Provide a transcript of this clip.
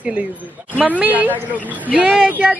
के लिए use. Mummy ये है क्या?